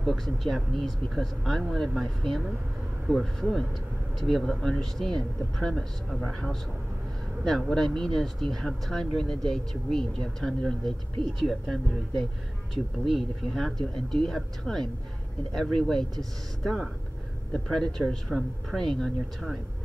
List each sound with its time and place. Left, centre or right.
0.0 s speech: centre
7.7 s speech: centre